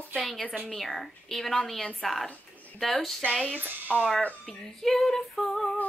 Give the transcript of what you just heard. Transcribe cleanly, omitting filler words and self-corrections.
Thing is a mirror, even on the inside. Those shades are beautiful.